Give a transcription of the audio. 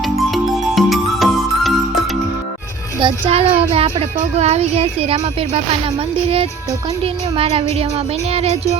તો ચાલો હવે આપણે પોગો આવી ગયા છીએ રામાપીર બાપાના મંદિરે. તો કન્ટિન્યુ મારા વિડીયોમાં બન્યા રહેજો.